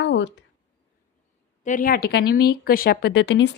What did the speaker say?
आहोत. तर ह्या ठिकाणी मी कशा पद्धतीने.